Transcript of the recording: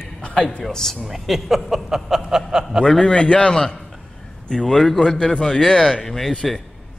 Ay, Dios mío. Vuelve y me llama. Y vuelve y coge el teléfono, yeah, y me dice,